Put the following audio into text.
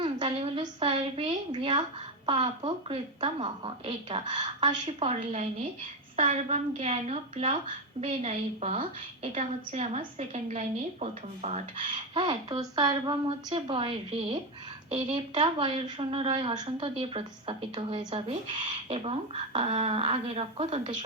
তাহলে হলো সর্বে ভ্যা পাপ কৃত্তমহ। এইটা আসি পরের লাইনে, সর্বম জ্ঞান প্লবেনৈব, এটা হচ্ছে আমার সেকেন্ড লাইনের প্রথম পার্ট। হ্যাঁ, তো সর্বম হচ্ছে বয় রেপ, এই রেপটা বয়ের শূন্য রয় হসন্ত দিয়ে প্রতিস্থাপিত হয়ে যাবে এবং আগের অক্ষর দন্তের।